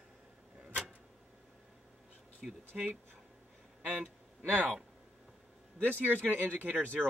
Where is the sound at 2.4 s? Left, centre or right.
Centre.